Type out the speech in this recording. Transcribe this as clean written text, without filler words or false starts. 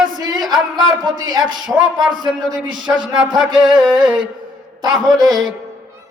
আল্লাহর প্রতি 100% যদি বিশ্বাস না থাকে, তাহলে।